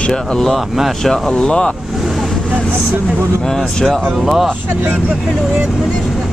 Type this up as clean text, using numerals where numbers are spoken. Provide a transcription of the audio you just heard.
شاء الله ما شاء الله ما شاء الله. حلو.